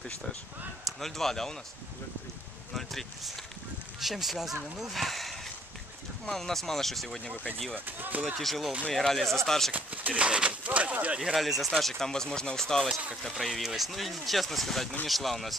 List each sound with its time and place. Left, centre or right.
0.8 s speech: centre
2.7 s speech: centre
7.7 s speech: right
8.4 s speech: centre
9.7 s speech: right
11.3 s speech: centre
13.3 s speech: centre